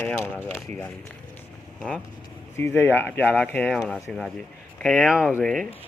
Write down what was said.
မ်းရောင်လားဆိုတာစီတာကြည့်နော်။ဆီးစိတ်ကအပြာလားခရမ်းရောင်လားစဉ်းစားကြည့်။ခရမ်းရောင်ဆိုရင်။